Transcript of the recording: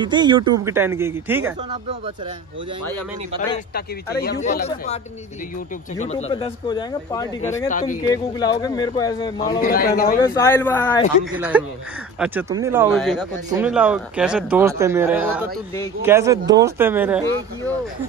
थी यूट्यूब की 10K की, ठीक है? 290 बच रहे हैं, हो जाएंगे। भाई हमें नहीं पता, इंस्टा की भी चाहिए हमको अलग से। यूट्यूब से यूट्यूब पे 10 को हो जाएंगे, पार्टी करेंगे। तुम केक उक लाओगे, मेरे को ऐसे माला वाला पहनाओगे साहिल भाई। हम खिलाएंगे। अच्छा तुम नहीं लाओगे केक? तुम नहीं लाओगे? कैसे दोस्त है मेरे यार, तो तू देख, कैसे दोस्त है मेरे। देखियो।